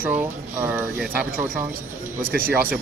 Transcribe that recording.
Patrol, or yeah, Time Patrol Trunks, was because she also